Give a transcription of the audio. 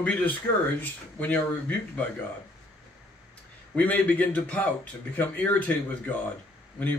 Be discouraged when you are rebuked by God. We may begin to pout and become irritated with God when he